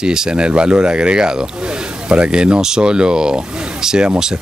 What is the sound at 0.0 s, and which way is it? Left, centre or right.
Speech, centre.